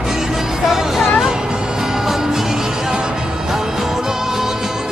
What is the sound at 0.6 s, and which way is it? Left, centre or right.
Speech, centre.